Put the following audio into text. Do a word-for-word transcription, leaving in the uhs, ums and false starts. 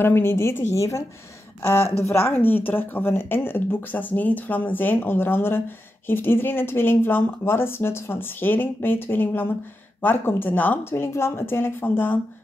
Maar om je een idee te geven, uh, de vragen die je terug kan vinden in het boek zesennegentig Vlammen zijn onder andere: heeft iedereen een tweelingvlam? Wat is het nut van scheiding bij tweelingvlammen? Waar komt de naam tweelingvlam uiteindelijk vandaan?